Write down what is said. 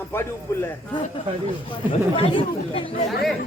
படி உப்பு இல்ல.